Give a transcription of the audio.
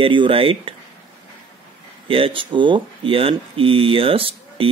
Here you write HONEST.